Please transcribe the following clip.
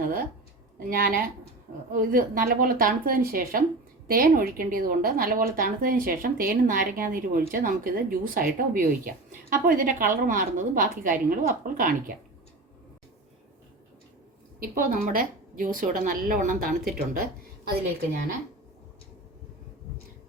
ഞാൻ ഇത് നല്ലപോലെ തണുത്തതിന് ശേഷം തേൻ ഒഴിക്കേണ്ടത് കൊണ്ട് നല്ലപോലെ തണുത്തതിന് ശേഷം തേനും നാരങ്ങാനീരും ഒഴിച്ച് നമുക്കിത് ജ്യൂസായിട്ട് ഉപയോഗിക്കാം. അപ്പോൾ ഇതിന്റെ കളർ മാറുന്നതും ബാക്കി കാര്യങ്ങളും അപ്പോൾ കാണിക്കാം. ഇപ്പോൾ നമ്മുടെ ജ്യൂസ് ഇവിടെ നല്ലവണ്ണം തണുത്തിട്ടുണ്ട്. അതിലേക്ക് ഞാൻ